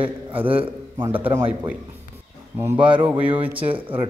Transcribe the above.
അത് മണ്ടത്തരമായിപ്പോയി. മുമ്പാരോ ഉപയോഗിച്ച്.